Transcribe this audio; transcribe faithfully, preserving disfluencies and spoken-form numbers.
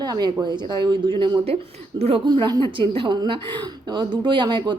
আমি করে দিয়েছি। তাই ওই দুজনের মধ্যে দুরকম রান্নার চিন্তা ভাবনা, ও দুটোই আমায় করতে।